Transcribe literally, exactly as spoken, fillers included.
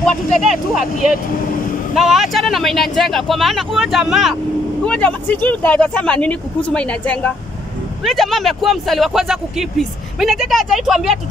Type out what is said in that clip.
Watutetee tu haki yetu na waachane na Maina Njenga, kwa maana huyo jamaa huyo jamaa sijui naweza sema nini kuhusu Maina Njenga. Huyo jamaa amekuwa mstari wa kwanza kukeep peace. Maina Njenga hajaituambia.